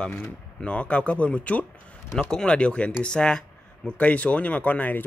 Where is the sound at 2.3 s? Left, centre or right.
Centre.